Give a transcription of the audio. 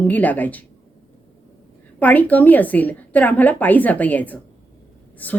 लागायची. पाणी कमी असेल तर आम्हाला पायी जाता यायचं.